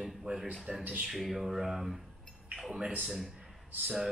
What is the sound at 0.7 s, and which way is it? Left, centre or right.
Music, centre.